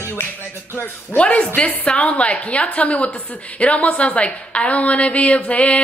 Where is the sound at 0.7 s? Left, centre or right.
Left.